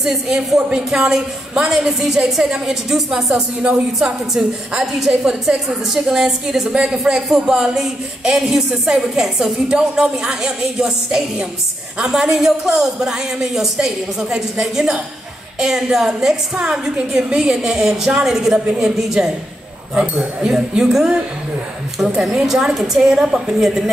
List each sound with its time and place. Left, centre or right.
0.0 s speech: centre
0.6 s speech: right
0.8 s a woman's voice: centre
3.6 s speech: centre
4.3 s a woman's voice: centre
6.7 s a woman's voice: centre